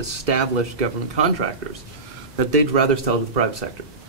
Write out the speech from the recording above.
Established government contractors that they'd rather sell to the private sector.